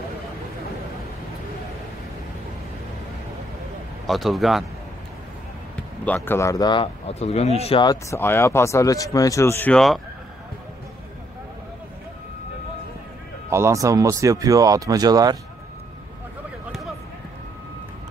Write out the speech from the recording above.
Atılgan. Bu dakikalarda Atılgan İnşaat ayağa paslarla çıkmaya çalışıyor. Alan savunması yapıyor Atmacalar.